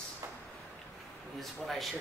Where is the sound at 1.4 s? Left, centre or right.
Centre.